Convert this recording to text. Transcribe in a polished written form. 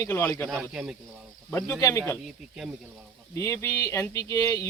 Chemical વાળી કરતા? Chemical વાળું. બધું chemical? DAP chemical વાળું. DAP, NPK.